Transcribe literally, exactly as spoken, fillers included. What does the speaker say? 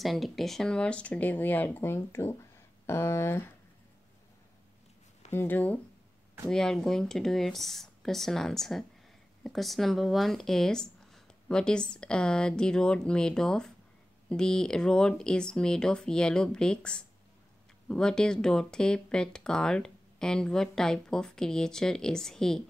And dictation words. Today we are going to uh, do we are going to do its question answer. Question number one is, what is uh, the road made of? The road is made of yellow bricks. What is Dorothy's pet called and what type of creature is he?